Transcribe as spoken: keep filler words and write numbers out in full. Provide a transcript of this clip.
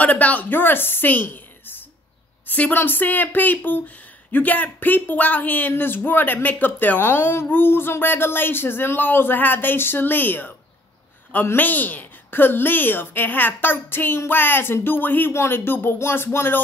What about your sins? See what I'm saying, people? You got people out here in this world that make up their own rules and regulations and laws of how they should live. A man could live and have thirteen wives and do what he want to do, but once one of those